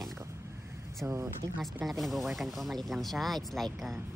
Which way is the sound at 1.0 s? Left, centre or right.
Right.